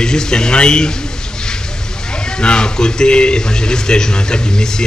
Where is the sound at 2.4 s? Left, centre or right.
Centre.